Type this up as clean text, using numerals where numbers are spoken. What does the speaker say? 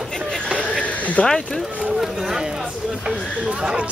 Het draait, hè?